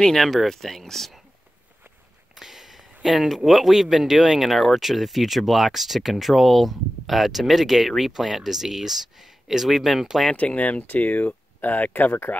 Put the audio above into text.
Any number of things. And what we've been doing in our Orchard of the Future blocks to control, to mitigate replant disease, is we've been planting them to cover crops.